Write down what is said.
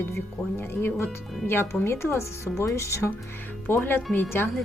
Підвіконня. І от я помітила за собою, що погляд мій тягнеться.